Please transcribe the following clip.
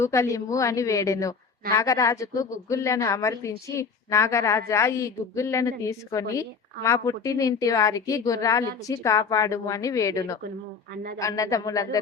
తూకలిమ్ము అని వేడెను. నాగరాజుకు గుగ్గుళ్లను అమర్పించి, నాగరాజా, ఈ గుగ్గుళ్లను తీసుకొని మా పుట్టినింటి వారికి గుర్రాలిచ్చి కాపాడుము అని వేడును. అన్నదమ్ములందరూ.